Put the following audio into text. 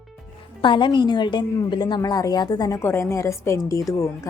പല മീനുകളുടെയും മുമ്പിൽ നമ്മൾ അറിയാതെ തന്നെ കുറേ നേരം സ്പെൻഡ് ചെയ്ത് പോകും.